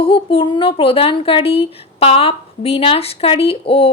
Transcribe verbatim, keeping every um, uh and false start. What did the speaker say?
বহু পুণ্য প্রদানকারী, পাপ বিনাশকারী ও।